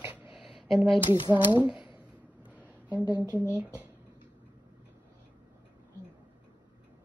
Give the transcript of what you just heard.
And my design, I'm going to make.